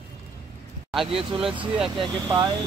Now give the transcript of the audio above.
আগিয়ে চলেছি একে একে পায়ে।